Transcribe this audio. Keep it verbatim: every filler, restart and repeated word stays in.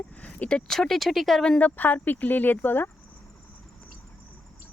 इथं छोटी छोटी करवंद फार पिकलेली आहेत बघा.